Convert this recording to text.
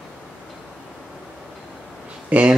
And